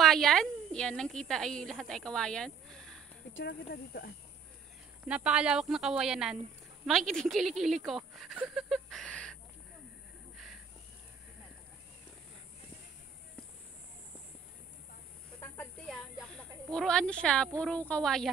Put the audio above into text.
Kawayan. Yan, nang kita ay lahat ay kawayan. Picture kita dito ah. Napakalawak na kawayanan. Makikita yung kilikili ko. Puro ano siya, puro kawayan.